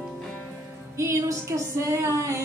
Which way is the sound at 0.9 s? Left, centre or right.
Right.